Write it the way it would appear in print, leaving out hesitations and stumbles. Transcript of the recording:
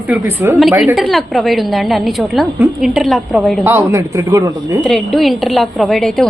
Rupees. మనకి interlock provide ఉందా అండి? అన్ని చోట్ల ఇంటర్లాక్ ప్రొవైడ్ ఉందా? ఉందండి, థ్రెడ్ కూడా ఉంటుంది. Thread, interlock provide అయితే.